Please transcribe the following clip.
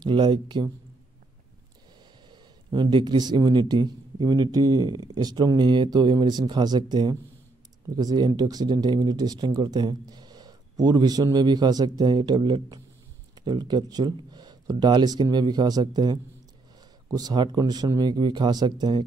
Like decrease immunity, immunity strong नहीं है तो ये मेडिसिन खा सकते हैं, because ये एंटीऑक्सीडेंट है, इम्यूनिटी स्ट्रॉन्ग करते हैं। पुअर विजन में भी खा सकते हैं ये टैबलेट कैप्सूल। तो डाल स्किन में भी खा सकते हैं, कुछ हार्ट कंडीशन में भी खा सकते हैं।